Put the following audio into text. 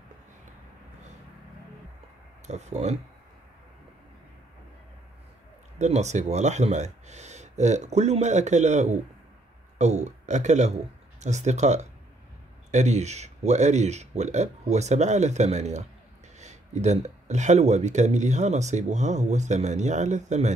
عفوا، إذا نصيبها، لاحظ معي، كل ما أكله أو أكله أصدقاء أريج وأريج والأب هو 7 على 8. إذا الحلوى بكاملها نصيبها هو 8 على 8.